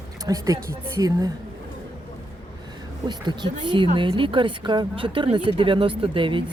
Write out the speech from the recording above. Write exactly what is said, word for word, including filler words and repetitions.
Ось такі ціни. Ось такі ціни. Лікарська чотирнадцять дев'яносто дев'ять.